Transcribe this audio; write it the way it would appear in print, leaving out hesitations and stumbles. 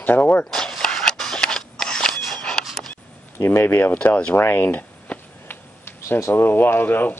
That'll work. You may be able to tell it's rained since a little while ago.